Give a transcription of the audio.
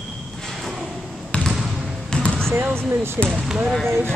Salesmanship, motivation.